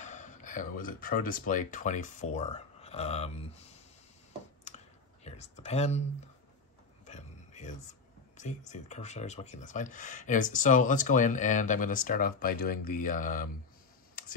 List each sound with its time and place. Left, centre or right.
0.0 s speech: centre
4.6 s clicking: centre
7.1 s a sound: centre
8.4 s speech: centre